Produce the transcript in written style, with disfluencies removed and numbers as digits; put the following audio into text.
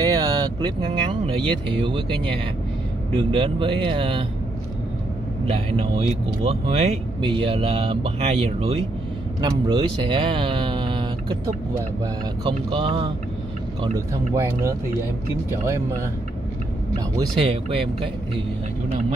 Cái clip ngắn ngắn để giới thiệu với cả nhà đường đến với Đại Nội của Huế. Bây giờ là 2 giờ rưỡi, 5 rưỡi sẽ kết thúc và không có còn được tham quan nữa. Thì giờ em kiếm chỗ em đậu cái xe của em cái thì chỗ nào.